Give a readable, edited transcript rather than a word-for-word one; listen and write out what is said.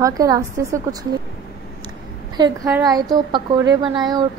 के रास्ते से कुछ नहीं। फिर घर आए तो पकोड़े बनाए और।